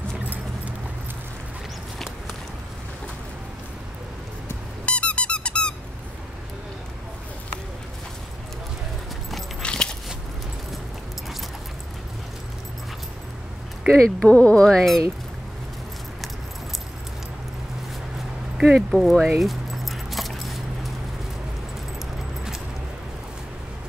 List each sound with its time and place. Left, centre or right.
4.8 s squeak: centre
9.6 s a sound: centre
13.9 s speech: centre
18.6 s speech: centre
19.4 s keys jangling: centre